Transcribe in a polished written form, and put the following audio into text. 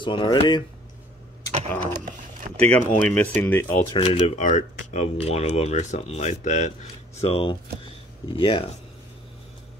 One already. I think I'm only missing the alternative art of one of them or something like that. So, yeah.